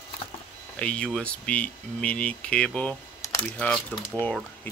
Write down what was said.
A USB mini cable. We have the board.